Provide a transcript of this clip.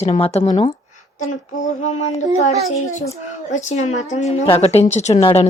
మతమును తన పూర్వమందు పాడు చేయుచు వచ్చిన మతమును ప్రకటించుచున్నాడని.